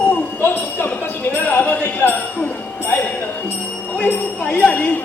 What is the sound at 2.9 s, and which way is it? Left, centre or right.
Music, left.